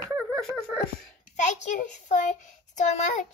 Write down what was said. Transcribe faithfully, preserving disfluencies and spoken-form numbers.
Thank you for so much.